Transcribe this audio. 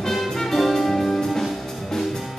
(no speech)